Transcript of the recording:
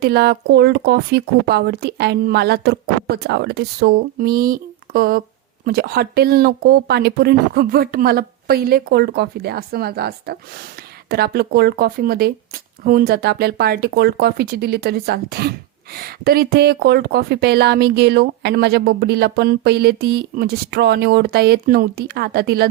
तिला cold coffee खूप आवडती अँड मला तर खूपच आवडते. सो मी म्हणजे हॉटेल नको, पाणीपुरी नको, बट मला पहिले कोल्ड कॉफी द्या असं माझं असतं. तर आपलं कोल्ड कॉफीमध्ये होऊन जातं. आपल्याला पार्टी कोल्ड कॉफीची दिली तरी चालते. तर इथे कोल्ड कॉफी प्यायला आम्ही गेलो अँड माझ्या बबडीला पण पहिले ती म्हणजे स्ट्रॉने ओढता येत नव्हती, आता तिला.